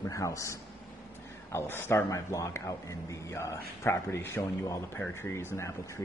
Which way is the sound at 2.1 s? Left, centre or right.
Left.